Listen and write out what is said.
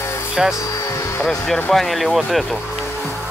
Сейчас раздербанили вот эту.